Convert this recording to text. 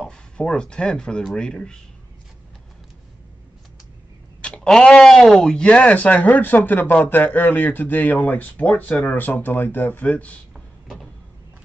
4 of 10 for the Raiders. Oh, yes. I heard something about that earlier today on, like, SportsCenter or something like that, Fitz.